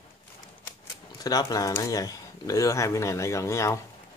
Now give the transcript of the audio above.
Setup là nó vậy, để đưa hai viên này lại gần với nhau.